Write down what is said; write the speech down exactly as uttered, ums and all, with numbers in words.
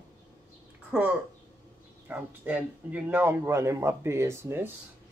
Cook. I'm, and you know I'm running my business.